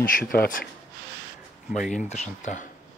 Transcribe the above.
Ситуация. Байгин тышынта.